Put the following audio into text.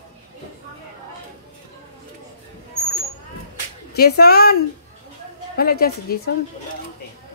Jason! Wala dyan si Jason.